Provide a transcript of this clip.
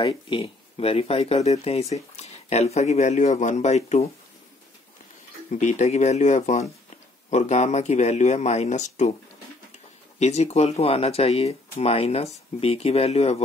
A। Verify कर देते हैं इसे। अल्फा की वैल्यू है 1/2, बीटा की वैल्यू है 1 और गामा की वैल्यू है -2, is equal to आना चाहिए माइनस बी की वैल्यू है।